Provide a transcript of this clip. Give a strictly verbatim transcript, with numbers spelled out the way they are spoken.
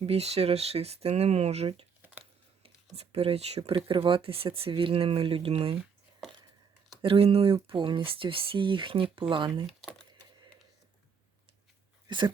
Більше рашисти не можуть, заперечую, прикриватися цивільними людьми. Руйную повністю всі їхні плани.